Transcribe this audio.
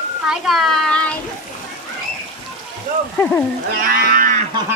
Hi guys!